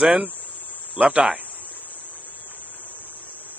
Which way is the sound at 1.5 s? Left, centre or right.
Left.